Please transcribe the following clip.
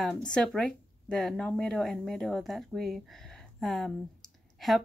Separate the non-metal and metal that will help.